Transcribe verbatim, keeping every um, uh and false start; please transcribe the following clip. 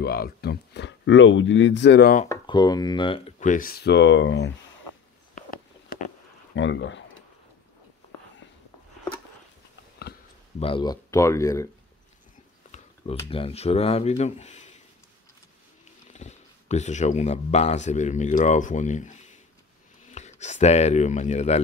Alto. Lo utilizzerò con questo. Allora, vado a togliere lo sgancio rapido. Questo c'è una base per microfoni stereo in maniera tale.